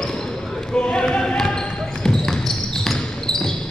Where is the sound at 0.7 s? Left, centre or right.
Left.